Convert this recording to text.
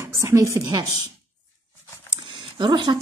بصح ما يرفدهاش. نروح.